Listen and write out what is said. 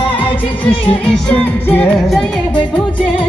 爱情只是一瞬间，转眼会不见。